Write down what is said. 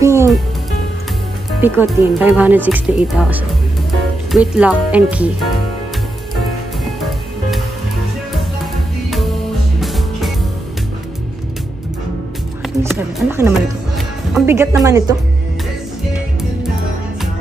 Pink. Picotin, 568,000. With lock and key. Ang laki naman ito. Ang bigat naman ito.